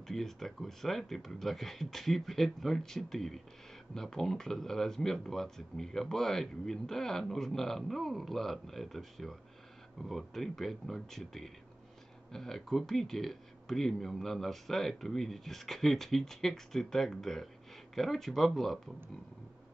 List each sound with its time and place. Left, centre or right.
0.0 s speech: centre